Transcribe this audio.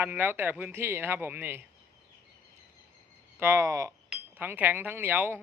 แล้วแต่พื้นที่นะครับผมนี่ ก็ทั้งแข็งทั้งเหนียว